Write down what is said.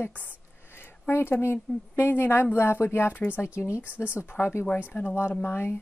Right, I mean, main thing I'm left would be after is like unique, so this will probably be where I spend a lot of my